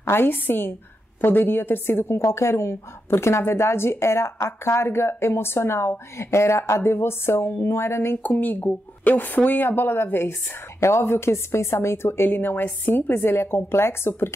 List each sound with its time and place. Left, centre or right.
0.0 s a woman's voice: left
8.2 s a woman's voice: left
12.3 s a woman's voice: left